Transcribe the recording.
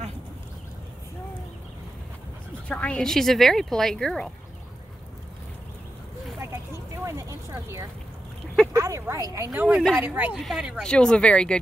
She's trying. And she's a very polite girl. She's like, I keep doing the intro here. I got it right. I know I got it right. You got it right. Jewel's a very good